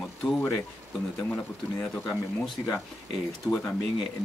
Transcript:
Octubre, donde tengo la oportunidad de tocar mi música. Estuve también en